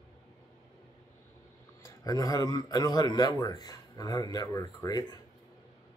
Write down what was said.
I know how to network. I know how to network, right?